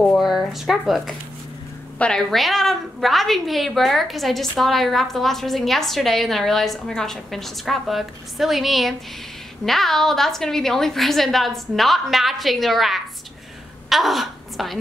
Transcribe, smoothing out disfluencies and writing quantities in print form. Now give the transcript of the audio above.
For scrapbook. But I ran out of wrapping paper because I just thought I wrapped the last present yesterday, and then I realized, oh my gosh, I finished the scrapbook. Silly me. Now that's gonna be the only present that's not matching the rest. Oh, it's fine.